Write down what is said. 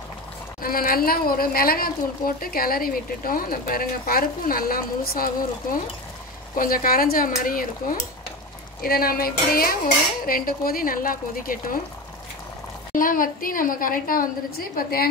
நம்ம நல்லா ஒரு மிளகாத்தூள் போட்டு கிளறி விட்டுட்டோம். இந்த பாருங்க, பருப்பும் நல்லா முழுசாகவும் இருக்கும், கொஞ்சம் கரைஞ்ச மாதிரியும் இருக்கும். இதை நம்ம இப்படியே ஒரு 2 கொதி நல்லா கொதிக்கட்டும். எல்லாம் வற்றி நம்ம கரெக்டாக வந்துருச்சு. இப்போ தேங்காய்.